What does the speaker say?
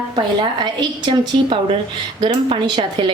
પહેલાં આ 1 ચમચી પાવડર ગરમ પાણી સાથે લઈ.